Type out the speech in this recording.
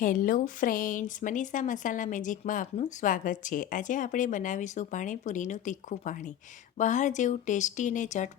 Hello friends, Manisha મસાલા મેજિકમાં આપનું સ્વાગત છે. આજે આપણે બનાવીશું પાણીપુરીનું તીખું પાણી. બહાર જેવું ટેસ્ટી અને ચટ.